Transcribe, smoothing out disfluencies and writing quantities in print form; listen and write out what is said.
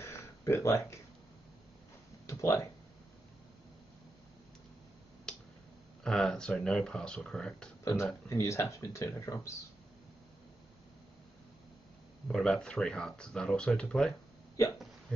But like, to play. So no pass or correct. And you just have to be two no trumps. What about three hearts? Is that also to play? Yep.